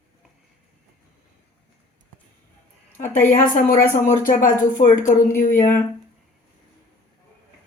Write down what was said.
आता ह्या समोरासमोरच्या बाजू फोल्ड करून घेऊया.